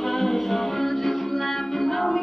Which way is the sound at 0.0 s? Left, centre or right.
Centre.